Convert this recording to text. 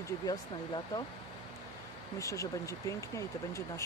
Idzie wiosna i lato. Myślę, że będzie pięknie i to będzie nasz.